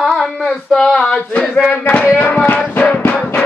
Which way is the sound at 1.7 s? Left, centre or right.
Left.